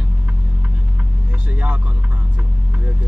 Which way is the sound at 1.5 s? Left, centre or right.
Centre.